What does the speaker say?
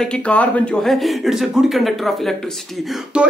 कि कार्बन जो है it's a good conductor of electricity. तो